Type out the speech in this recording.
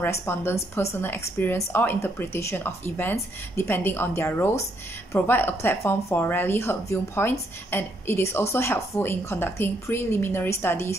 Respondents' personal experience or interpretation of events depending on their roles, provide a platform for rarely heard viewpoints, and it is also helpful in conducting preliminary studies.